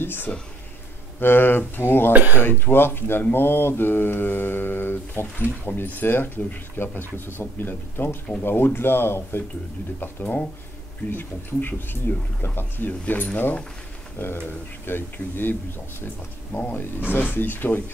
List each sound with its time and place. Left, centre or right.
0.0 s speech: left
2.1 s speech: right
2.4 s speech: left
17.1 s speech: left